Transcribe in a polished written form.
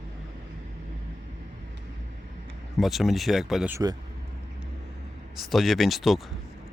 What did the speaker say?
Zobaczymy dzisiaj, jak będą szły. 109 sztuk.